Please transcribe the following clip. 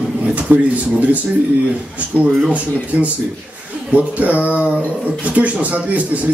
Эпикурейцы-мудрецы и школа Левшина птенцы. Вот в точном соответствии с